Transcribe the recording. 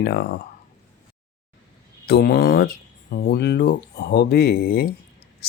না। তোমার মূল্য হবে।